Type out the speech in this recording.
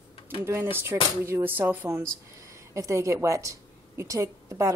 I'm doing this trick we do with cell phones if they get wet. You take the battery.